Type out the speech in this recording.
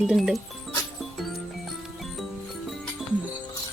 ഇതുണ്ട്.